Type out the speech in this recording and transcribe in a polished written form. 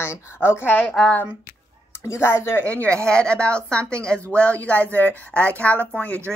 Okay, you guys are in your head about something as well. You guys are California dreaming.